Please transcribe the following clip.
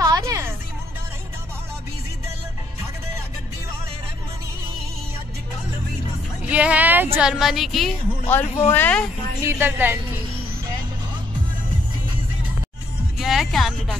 आ रहे हैं। ये है जर्मनी की और वो है नीदरलैंड की। यह है कनाडा।